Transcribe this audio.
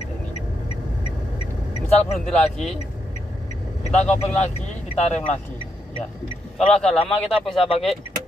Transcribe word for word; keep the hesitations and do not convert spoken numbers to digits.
Ini. Misal berhenti lagi, kita kopling lagi, kita rem lagi ya. Kalau agak lama kita bisa pakai.